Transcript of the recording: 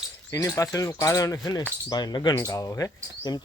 એની પાછળનું કારણ છે ને ભાઈ, લગ્ન ગાળો છે. કેમ.